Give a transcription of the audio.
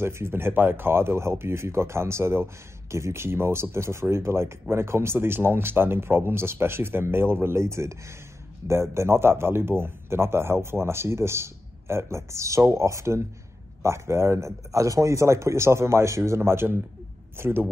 If you've been hit by a car, they'll help you. If you've got cancer, they'll give you chemo or something for free. But like when it comes to these long-standing problems, especially if they're male related, they're not that valuable. They're not that helpful. And I see this like so often back there. And I just want you to like put yourself in my shoes and imagine through the